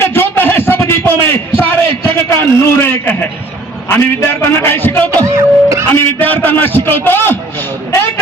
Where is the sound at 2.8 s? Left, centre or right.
Left.